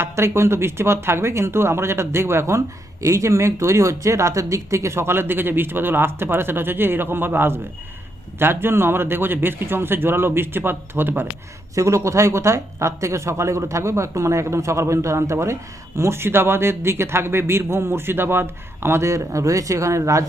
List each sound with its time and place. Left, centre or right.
0.0 s a man's voice: right
11.7 s speech: right